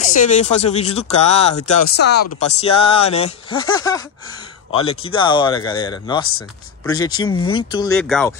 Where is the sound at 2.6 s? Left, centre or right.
Centre.